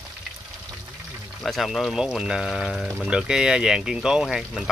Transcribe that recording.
Nó xong đó mốt mình được cái vàng kiên cố hay mình.